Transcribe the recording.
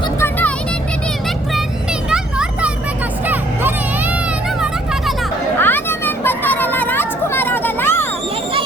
ಕುತ್ಕೊಂಡು ಐಡೆಂಟಿಟಿ ಇಲ್ಲದೆ ಟ್ರೆಂಡಿಂಗ್ ಅಲ್ಲಿ ನೋಡ್ತಾ ಇರ್ಬೇಕಷ್ಟೇ, ಬೇರೆ ಏನು ಮಾಡಕ್ಕಾಗಲ್ಲ. ಆನೆ ಮೇಲೆ ಬಂದವರೆಲ್ಲ ರಾಜ್ಕುಮಾರ್ ಆಗಲ್ಲ.